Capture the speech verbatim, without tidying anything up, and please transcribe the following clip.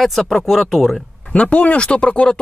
Прокуратуры. Напомню, что прокуратура